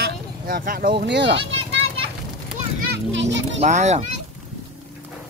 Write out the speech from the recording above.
កាក់ដូរគ្នា បាយ។